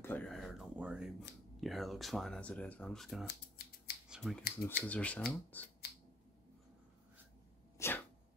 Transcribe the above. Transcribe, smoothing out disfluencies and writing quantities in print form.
Cut your hair, don't worry. Your hair looks fine as it is, but I'm just gonna start making some scissor sounds. Yeah.